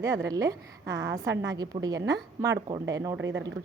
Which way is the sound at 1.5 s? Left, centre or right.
Centre.